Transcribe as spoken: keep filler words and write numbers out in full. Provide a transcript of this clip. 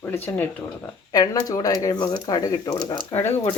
വെളിച്ചെണ്ണ ഇട്ട് കൊടുക്കാം. എണ്ണ ചൂടായി കഴിയുമ്പോൾ നമുക്ക് കടുക് ഇട്ട് കൊടുക്കാം. കടുക് പൊട്ടി.